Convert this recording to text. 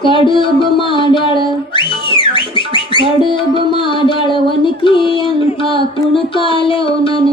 ಕಡುಬು ಮಾಡ್ಯಾಳ, ಕಡುಬು ಮಾಡ್ಯಾಳ ಒನಕಿ ಅಂತ ಕುಣಕಾಲೆವ್ ನನ್.